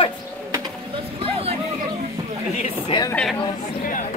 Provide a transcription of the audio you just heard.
You stand there.